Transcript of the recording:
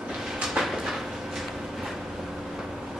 (no speech)